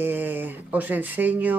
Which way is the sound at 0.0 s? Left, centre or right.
Right.